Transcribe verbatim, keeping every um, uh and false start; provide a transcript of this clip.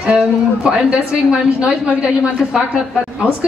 Ähm, vor allem deswegen, weil mich neulich mal wieder jemand gefragt hat, was ausge